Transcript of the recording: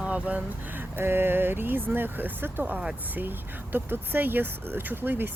Різних ситуацій. Тобто це є чутливість.